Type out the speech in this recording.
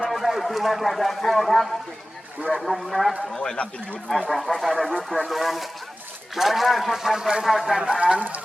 ได้ที่วัดระดับพ่อครับ เดือดนุ่มนะ โอ้ย ลำจนหยุดเว้ย ของพระบาทยุทธส่วนรวม 150 พันไปพระอาจารย์อ่าน